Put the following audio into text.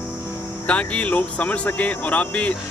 ताकि लोग समझ सकें और आप भी।